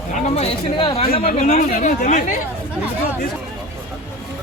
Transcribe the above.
రాండమ్మా, వేసింది కదా, రాండమ్మా, మీరు రాండి.